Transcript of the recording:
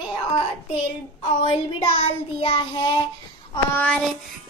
और तेल ऑयल भी डाल दिया है और।